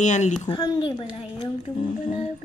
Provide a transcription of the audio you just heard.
लिखो। हम नहीं बनाएंगे, हम तुम बनाओगे।